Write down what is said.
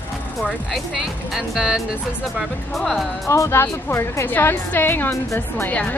Pork, I think, and then this is the barbacoa. Oh, that's a pork. Okay, so I'm staying on this lane. Yeah.